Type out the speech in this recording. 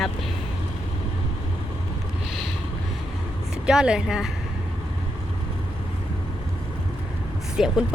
ครับ สุดยอดเลยนะ เสียงคุณ